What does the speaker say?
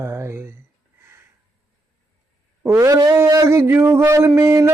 ওরে এক যুগল মিল।